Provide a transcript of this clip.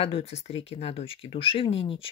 Радуются старики на дочке, души в ней не.